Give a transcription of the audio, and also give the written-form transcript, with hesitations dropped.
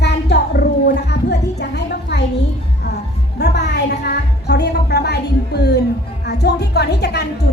การเจาะรูนะคะเพื่อที่จะให้บั้งไฟนี้ ระบายนะคะเขาเรียกว่าระบายดินปืนช่วงที่ก่อนที่จะการจุด